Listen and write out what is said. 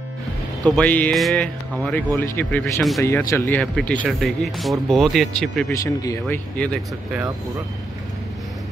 तो भाई ये हमारी कॉलेज की प्रिपरेशन तैयार चल रही है happy teacher day की, और बहुत ही अच्छी प्रिपरेशन की है भाई, ये देख सकते हैं आप पूरा।